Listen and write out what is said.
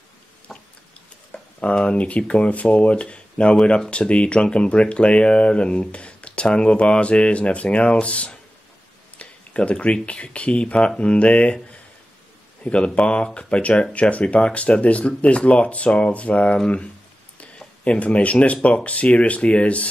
And you keep going forward. Now we're up to the Drunken Bricklayer and the Tango vases and everything else. Got the Greek key pattern there. You got the Bark by Jeffrey Baxter. There's lots of information. This book seriously is